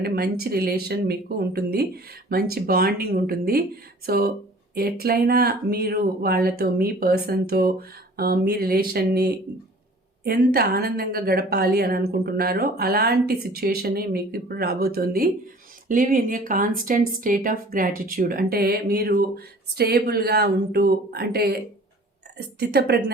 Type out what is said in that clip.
మంచి రిలేషన్ మీకు ఉంటుంది, మంచి బాండింగ్ ఉంటుంది. సో ఎట్లయినా మీరు వాళ్ళతో, మీ పర్సన్తో మీ రిలేషన్ని ఎంత ఆనందంగా గడపాలి అని అనుకుంటున్నారో అలాంటి సిచ్యుయేషనే మీకు ఇప్పుడు రాబోతుంది. Live in a constant state of gratitude. అంటే మీరు స్టేబుల్గా ఉంటూ, అంటే స్థితప్రజ్ఞ.